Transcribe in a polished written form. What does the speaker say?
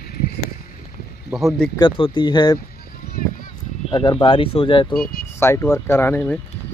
बहुत दिक्कत होती है अगर बारिश हो जाए तो साइट वर्क कराने में।